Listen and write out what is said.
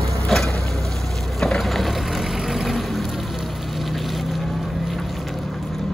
(no speech)